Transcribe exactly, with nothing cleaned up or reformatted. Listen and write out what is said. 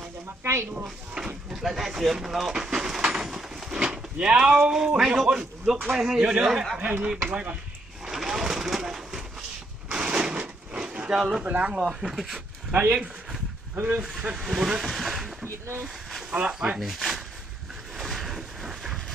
อย่ามาใกล้ดู รายได้เสริมของเรา เดี๋ยว ไม่ยกยกไว้ให้ เดี๋ยวเดี๋ยวให้นี่ไปไว้ก่อน จะเอารถไปล้างรอ ไปเองครึ่งนึงข้างบนนะ หยิบเลย เอาละไป นิดนึง